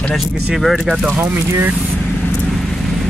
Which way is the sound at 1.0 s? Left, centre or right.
Right.